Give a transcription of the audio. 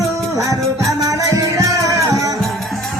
వారు పామాలైరా.